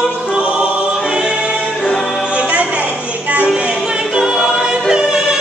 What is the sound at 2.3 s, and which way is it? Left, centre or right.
Music, right.